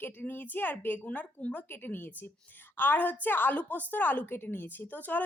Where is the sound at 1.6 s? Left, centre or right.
Left.